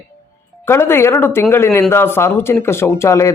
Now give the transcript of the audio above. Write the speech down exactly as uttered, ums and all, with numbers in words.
ಕಳೆದ ಎರಡು ತಿಂಗಳಿನಿಂದ ಸಾರ್ವಜನಿಕ ಶೌಚಾಲಯ.